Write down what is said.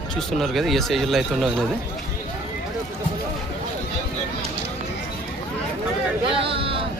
చూస్తున్నారు కదా ఏ సైజులో అయితే ఉన్నది అనేది.